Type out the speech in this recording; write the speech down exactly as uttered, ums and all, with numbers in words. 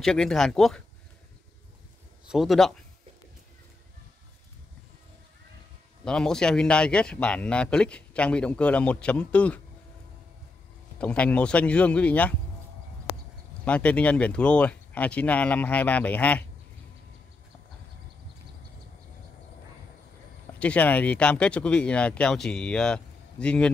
Chiếc đến từ Hàn Quốc, số tự động. Đó là mẫu xe Hyundai Getz bản Click, trang bị động cơ là một chấm tư, tổng thành màu xanh dương quý vị nhé. Mang tên tư nhân biển thủ đô này, hai chín A năm hai ba bảy hai. Chiếc xe này thì cam kết cho quý vị là keo chỉ zin nguyên.